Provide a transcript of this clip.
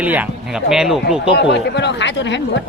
เลี้ยงนะครับแม่ลูกลูกตัวผู้ จะไปลองขายตัวไหนให้หมด